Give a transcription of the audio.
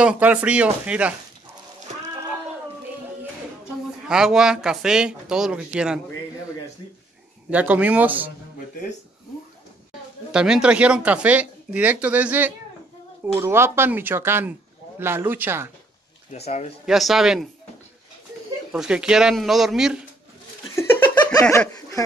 ¿Cuál frío? Mira. Agua, café, todo lo que quieran. Ya comimos. También trajeron café directo desde Uruapan, Michoacán. La lucha. Ya sabes. Ya saben. Los que quieran no dormir.